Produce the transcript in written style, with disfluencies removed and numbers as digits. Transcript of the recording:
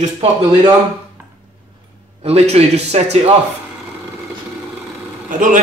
Just pop the lid on and literally just set it off. I don't know.